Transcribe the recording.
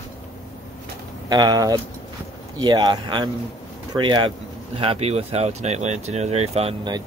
Yeah, I'm pretty happy with how tonight went, and it was very fun. I